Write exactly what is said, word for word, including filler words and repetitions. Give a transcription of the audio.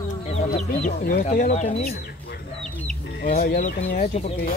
Yo, yo este ya lo tenía. O sea, ya lo tenía hecho porque ya.